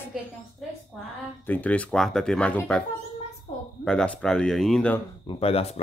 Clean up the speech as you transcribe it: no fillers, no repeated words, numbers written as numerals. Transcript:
Porque tem uns 3 quartos. Tem 3 quartos, tem mais um Aqui tá faltando mais pouco, né? pedaço pra ali ainda, um pedaço pra